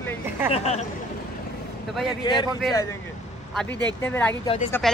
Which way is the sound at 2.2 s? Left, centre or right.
Centre.